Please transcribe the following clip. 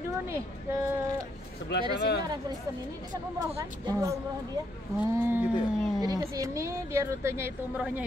Dulu nih ke dari sebelah sana. Sini orang Kristen ini kan umroh kan, jadwal umroh dia. Gitu ya. Jadi ke sini dia rutenya itu umrohnya.